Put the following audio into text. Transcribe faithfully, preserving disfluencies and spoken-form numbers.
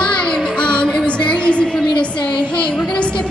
Time, um, it was very easy for me to say, hey, we're gonna skip.